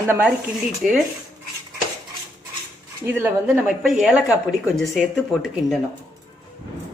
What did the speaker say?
அந்த மாதிரி கிண்டிட்டு இதில் வந்து நம்ம இப்போ ஏலக்காய் பொடி கொஞ்சம் சேர்த்து போட்டு கிண்டணும்.